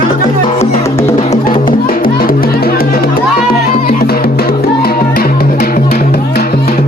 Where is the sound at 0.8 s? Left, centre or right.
Centre.